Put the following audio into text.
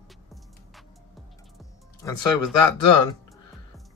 And so with that done,